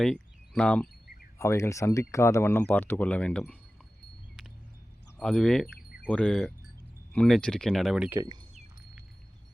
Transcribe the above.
நாம் அவைகள் சந்திக்காத வண்ணம் பார்த்து கொள்ள வேண்டும். அதுவே ஒரு முன்னெச்சரிக்கை நடவடிக்கை.